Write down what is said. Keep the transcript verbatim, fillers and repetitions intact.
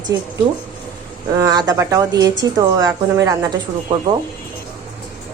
একটু আদা বাটাও দিয়েছি। তো এখন আমি রান্নাটা শুরু করব।